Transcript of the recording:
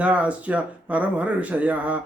పరమర్షయః.